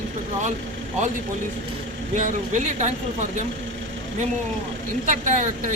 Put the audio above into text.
Inspector, all the police, we are very thankful for them. మేము ఇంత.